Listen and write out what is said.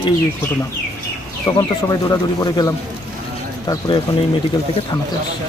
এই এই ঘটনা। তখন তো সবাই দৌড়াদৌড়ি করে গেলাম। তারপরে এখন এই মেডিকেল থেকে থানাতে আসছি।